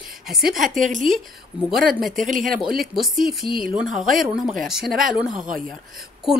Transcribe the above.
هسيبها تغلي، ومجرد ما تغلي هنا بقول لك بصي في لونها غير ولونها ما غيرش، هنا بقى لونها غير. كل.